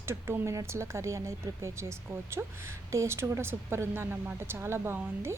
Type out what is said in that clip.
2 మినిట్స్లో కర్రీ అనేది ప్రిపేర్ చేసుకోవచ్చు. టేస్ట్ కూడా సూపర్ ఉందన్నమాట, చాలా బాగుంది.